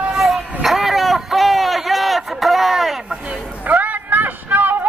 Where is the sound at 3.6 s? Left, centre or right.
Right.